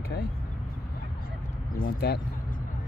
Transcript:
Okay. We want that.